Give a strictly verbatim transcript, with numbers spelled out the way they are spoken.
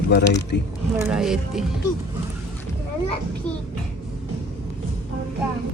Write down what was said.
Variety. Variety. Peak. Peak.